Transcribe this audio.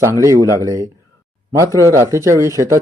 चांगले येऊ लागले. मात्र रात्रीच्या वेळी शेतात.